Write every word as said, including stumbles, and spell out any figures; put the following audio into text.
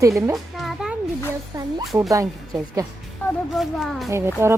Elimi. Nereden gidiyorsun anne? Buradan gideceğiz, gel. Araba var. Evet, araba.